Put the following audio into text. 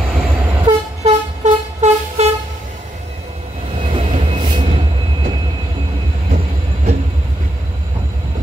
(no speech)